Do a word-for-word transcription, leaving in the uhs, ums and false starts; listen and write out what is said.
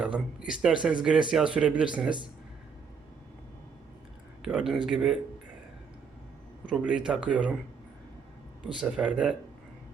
İsterseniz gres yağı sürebilirsiniz. Gördüğünüz gibi rubleyi takıyorum. Bu sefer de.